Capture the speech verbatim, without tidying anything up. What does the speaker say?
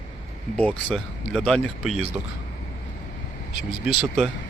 Бокси для дальніх поїздок, щоб збільшити.